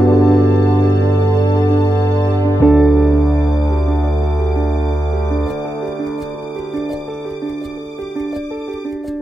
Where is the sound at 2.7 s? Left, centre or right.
Centre.